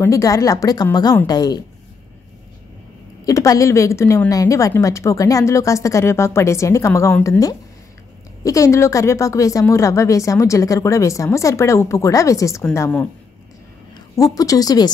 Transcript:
గారెలు అప్పుడే కమ్మగా ఉంటాయి. ఇటు పల్లీలు వేగుతూనే ఉన్నాయండి, వాటిని మర్చిపోకండి. అందులో కాస్త కరివేపాకు పడేసేయండి, కమ్మగా ఉంటుంది. ఇక ఇందులో కరివేపాకు వేసాము, రవ్వ వేసాము, జీలకర్ర కూడా వేసాము, సరిపడా ఉప్పు కూడా వేసేసుకుందాము. ఉప్పు చూసి.